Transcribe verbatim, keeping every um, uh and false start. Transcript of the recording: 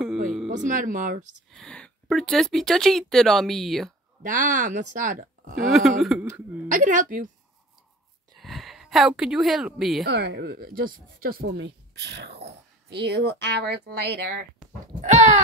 Wait, what's the matter, Mars? Princess Peach cheated on me. Damn, that's sad. Um, I can help you. How could you help me? Alright, just just for me. Few hours later. Ah!